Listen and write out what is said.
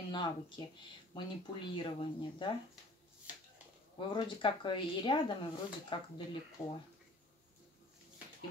Навыки манипулирования, да? Вы вроде как и рядом, и вроде как далеко. И